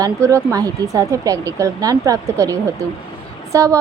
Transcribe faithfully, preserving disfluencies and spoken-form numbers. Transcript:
પૂર્વક માહિતી સાથે પ્રેક્ટિકલ જ્ઞાન પ્રાપ્ત કર્યું હતું. સબ.